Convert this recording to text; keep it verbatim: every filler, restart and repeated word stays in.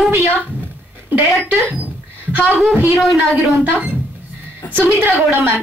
ಮೂವಿಯ director ಹಾಗೂ heroine ಆಗಿರುವಂತ Sumitra Gowda ma'am.